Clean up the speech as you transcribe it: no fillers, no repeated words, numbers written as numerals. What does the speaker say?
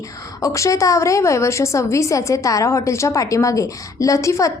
अक्षय तावरे, वयवर्ष 26, याचे तारा हॉटेलच्या पाठीमागे लतीफ.